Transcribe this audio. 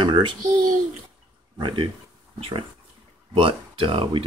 Right, dude? That's right. But we